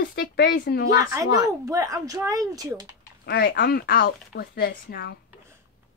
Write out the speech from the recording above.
Stick berries in the last slot. I know, but I'm trying to. Alright, I'm out with this now.